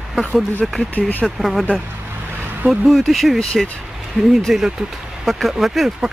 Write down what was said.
Проходы закрыты, висят провода. Вот будет еще висеть неделю тут. Пока, во-первых, пока.